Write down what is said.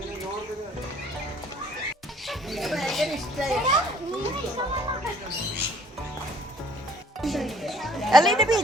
അല്ല, ഇത്.